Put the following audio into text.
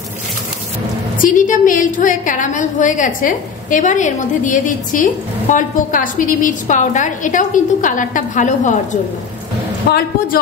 চিনিটা মেল্ট হয়ে ক্যারামেল হয়ে গেছে। এবার এর মধ্যে দিয়ে দিচ্ছি অল্প কাশ্মীরি মির্চ পাউডার, এটাও কিন্তু কালারটা ভালো হওয়ার জন্য। অল্প।